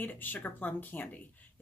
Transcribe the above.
Sugar plum candy.